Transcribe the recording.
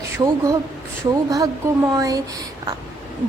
সৌভাগ্যময়।